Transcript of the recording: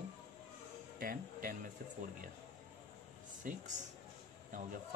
10, 10 में से 4 गया 6, यहाँ हो गया।